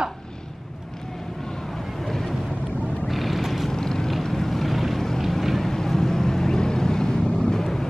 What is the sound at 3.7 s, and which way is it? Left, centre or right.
Vehicle, centre.